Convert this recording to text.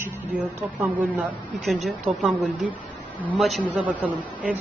Gidiyor. Toplam golüne ilk önce toplam golü değil, maçımıza bakalım. Ev